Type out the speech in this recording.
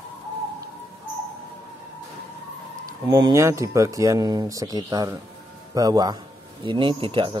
Umumnya di bagian sekitar bawah ini tidak.